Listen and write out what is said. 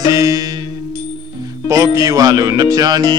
စီ ပေါ်ပြေဝလို့ နှစ်ဖြာညီ။